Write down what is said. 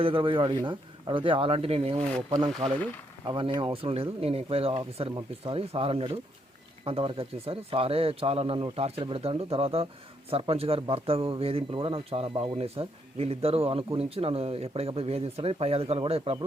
దగ్గర పోయి అడిగితే అలాంటి నేను ఏం ఒప్పందం కాలేదు, అవన్నీ ఏం అవసరం లేదు, నేను ఎంక్వైరీ ఆఫీసర్ని పంపిస్తాను సార్ అన్నాడు. అంతవరకు వచ్చింది సార్. సారే చాలా నన్ను టార్చర్ పెడతాడు. తర్వాత సర్పంచ్ గారి భర్త వేధింపులు కూడా నాకు చాలా బాగున్నాయి సార్. వీళ్ళిద్దరూ అనుకూలించి నన్ను ఎప్పటికప్పుడు వేధిస్తారని పై అధికారులు కూడా ఎప్పుడప్పుడు.